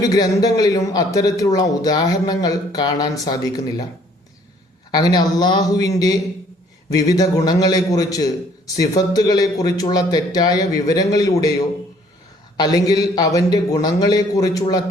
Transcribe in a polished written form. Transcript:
ഗ്രന്ഥങ്ങളിലും അത്തരത്തിലുള്ള ഉദാഹരണങ്ങൾ കാണാൻ സാധിക്കുന്നില്ല. അങ്ങനെ അള്ളാഹുവിൻ്റെ വിവിധ ഗുണങ്ങളെക്കുറിച്ച്, സിഫത്തുകളെക്കുറിച്ചുള്ള തെറ്റായ വിവരങ്ങളിലൂടെയോ അല്ലെങ്കിൽ അവൻ്റെ ഗുണങ്ങളെക്കുറിച്ചുള്ള